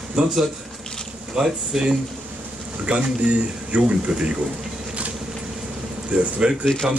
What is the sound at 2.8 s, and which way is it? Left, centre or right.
Speech, right.